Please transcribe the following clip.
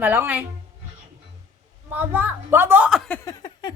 มาร้องไง บอบอ บอโบะ